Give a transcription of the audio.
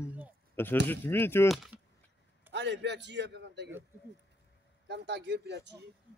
Ça juste mieux, tu vois. Allez, penalty, ferme ta gueule. Ferme ta gueule, penalty.